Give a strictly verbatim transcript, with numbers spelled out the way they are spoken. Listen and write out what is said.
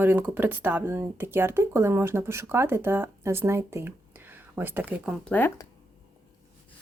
Ринку представлені такі артикули, можна пошукати та знайти. Ось такий комплект.